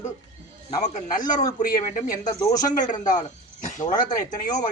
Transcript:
நமக்கு நல்லருள் புரிய வேண்டும். எந்த தோஷங்கள் இருந்தாலும் இந்த உலகத்தில் எத்தனையோ.